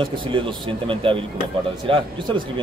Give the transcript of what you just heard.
Es que Sully es lo suficientemente hábil como para decir, ah, yo estaba escribiendo.